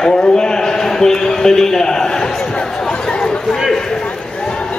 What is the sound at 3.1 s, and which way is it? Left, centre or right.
Chatter, centre.